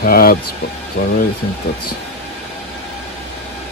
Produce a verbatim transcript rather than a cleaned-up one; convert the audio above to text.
Pads, but I really think that's.